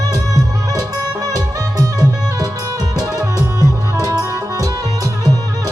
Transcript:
(no speech)